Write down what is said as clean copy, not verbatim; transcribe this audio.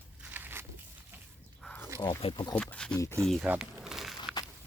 ออกไปประคบอีกทีครับ